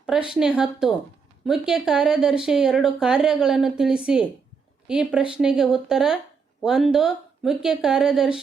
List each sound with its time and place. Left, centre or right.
0.0 s speech: centre